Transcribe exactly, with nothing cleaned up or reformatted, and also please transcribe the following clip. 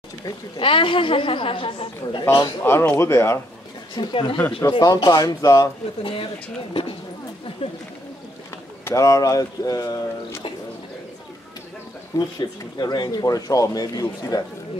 Some, I don't know who they are. Because sometimes uh, With the Nabatean. There are uh, uh, cruise ships which arrange for a show. Maybe you'll see that.